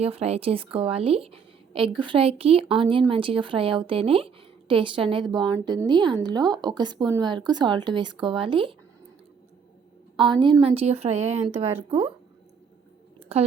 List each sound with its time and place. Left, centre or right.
0.0 s a woman's voice: right
10.2 s a woman's voice: centre
13.1 s a sound: right